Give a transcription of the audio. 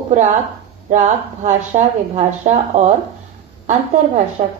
उपराग, राग, भाषा, विभाषा और अंतर्भाषा।